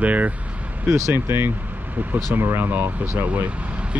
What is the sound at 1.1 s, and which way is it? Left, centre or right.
Speech, right.